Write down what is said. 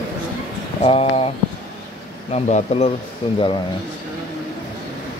Nambah telur tunggal.